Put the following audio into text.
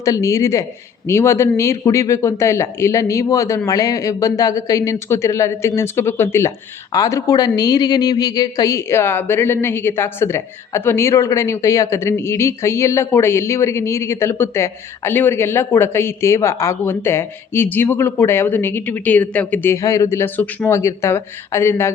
ನೀರಿದೆ, ನೀವು ಅದನ್ನು ನೀರು ಕುಡಿಬೇಕು ಅಂತ ಇಲ್ಲ, ಇಲ್ಲ ನೀವು ಅದನ್ನು ಮಳೆ ಬಂದಾಗ ಕೈ ನೆನೆಸ್ಕೋತಿರಲ್ಲ, ಆ ರೀತಿ ನೆನೆಸ್ಕೋಬೇಕು ಅಂತಿಲ್ಲ. ಆದರೂ ಕೂಡ ನೀರಿಗೆ ನೀವು ಹೀಗೆ ಕೈ ಬೆರಳನ್ನು ಹೀಗೆ ತಾಗಿಸಿದ್ರೆ ಅಥವಾ ನೀರೊಳಗಡೆ ನೀವು ಕೈ ಹಾಕಿದ್ರೆ ಇಡೀ ಕೈಯೆಲ್ಲ ಕೂಡ ಎಲ್ಲಿವರೆಗೆ ನೀರಿಗೆ ತಲುಪುತ್ತೆ ಅಲ್ಲಿವರೆಗೆಲ್ಲ ಕೂಡ ಕೈ ತೇವ ಆಗುವಂತೆ ಈ ಜೀವಗಳು ಕೂಡ ಯಾವುದು ನೆಗೆಟಿವಿಟಿ ಇರುತ್ತೆ, ಅವಕ್ಕೆ ದೇಹ ಇರೋದಿಲ್ಲ, ಸೂಕ್ಷ್ಮವಾಗಿರ್ತವೆ. ಅದರಿಂದ.